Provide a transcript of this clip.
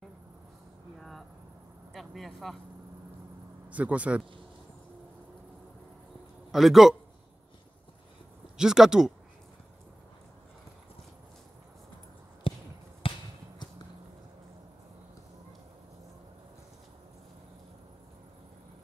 Il y a RBFA. C'est quoi ça? Allez, go! Jusqu'à tout.